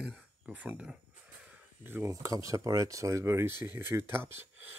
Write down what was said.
Go from there. This one comes separate, so it's very easy. A few taps.